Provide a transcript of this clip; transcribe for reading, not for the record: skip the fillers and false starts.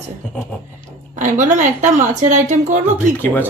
আমি বললাম একটা মাছের আইটেম করবো, কি করবো?